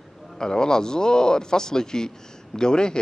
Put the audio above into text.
ئەرەوەڵا زۆر فەسڵێکی گەورەی هەیە.